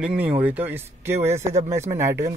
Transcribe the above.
नहीं हो रही। तो इसके वजह से जब मैं इसमें नाइट्रोजन